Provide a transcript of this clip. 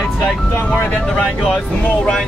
Today. Don't worry about the rain, guys. The more rain,